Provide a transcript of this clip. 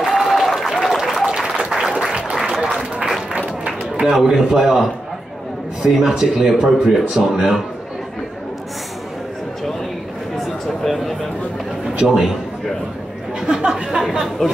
Now we're going to play our thematically appropriate song now. So Johnny isn't a family member? Johnny? Yeah.